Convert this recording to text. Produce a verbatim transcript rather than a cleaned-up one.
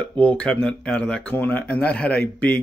Wall cabinet out of that corner, and that had a big